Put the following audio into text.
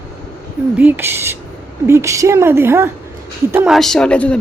भिक्षेमध्ये. हां, इथं मला श लिहायचं होतं.